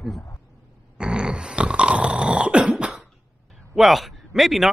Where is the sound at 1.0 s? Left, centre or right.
Centre.